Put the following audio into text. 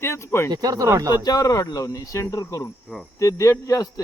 तेच पॉईंट. त्याच्यावरच rod लावायचं. त्याच्यावर रॉड लावणे सेंटर करून. ते देठ जास्त.